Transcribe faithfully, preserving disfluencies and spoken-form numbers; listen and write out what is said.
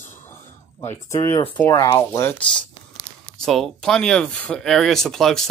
Like three or four outlets. So plenty of areas to plug stuff.